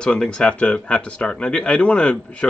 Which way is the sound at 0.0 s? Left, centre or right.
Centre.